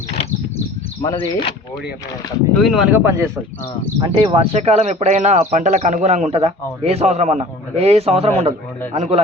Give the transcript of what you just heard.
మనది 2 in 1 గా పనిచేస్తుంది. అంటే వర్షాకాలం ఎప్పుడైనా పంటలకు అనుగుణంగా ఉంటుందా? ఏ సంవత్సరం అన్నా? ఏ సంవత్సరం ఉండదు అనుకూలంగా.